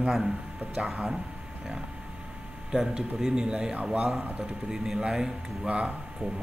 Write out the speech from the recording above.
Dengan pecahan ya, dan diberi nilai awal atau diberi nilai 2,5.